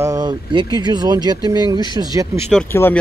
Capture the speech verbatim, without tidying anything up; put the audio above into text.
эки жүз он жети миң үч жүз жетимиш төрт километр.